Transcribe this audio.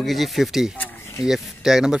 होगी जी 50। ये tag number.